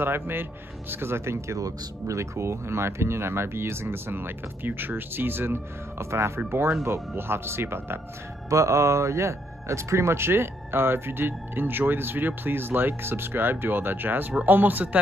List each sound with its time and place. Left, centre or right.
0.0 s speech: right
2.0 s speech: right
8.5 s speech: right